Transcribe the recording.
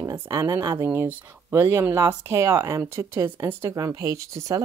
And in other news, William Last KRM took to his Instagram page to celebrate.